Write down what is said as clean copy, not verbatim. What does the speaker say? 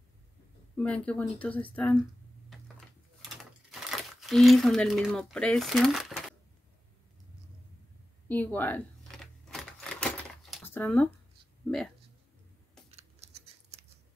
Vean qué bonitos están. Y son del mismo precio. Igual. Mostrando. Vean.